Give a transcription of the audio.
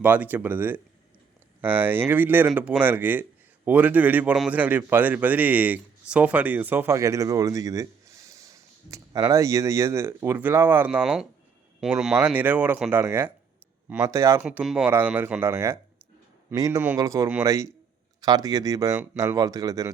பாதிக்கப்படுது. எங்கள் வீட்டிலே 2 பூனை இருக்குது. ஒரு இது வெளியே போடும் போது அப்படியே பதறி பதறி சோஃபாக்கு அடியில் போய் ஒளிஞ்சிக்குது. அதனால் எது எது ஒரு விழாவாக இருந்தாலும் ஒரு மன நிறைவோடு கொண்டாடுங்க. மற்ற யாருக்கும் துன்பம் வராத மாதிரி கொண்டாடுங்க. மீண்டும் உங்களுக்கு ஒரு முறை கார்த்திகை தீபம் நல்வாழ்த்துக்களை தெரிவித்து.